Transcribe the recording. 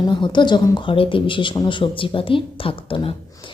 হতো যখন ঘরেতে বিশেষ কোনো সবজিপাতি থাকতো না।